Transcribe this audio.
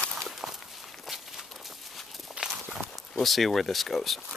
We'll see where this goes.